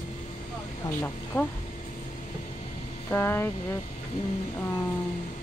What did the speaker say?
Hala ka. Tiger.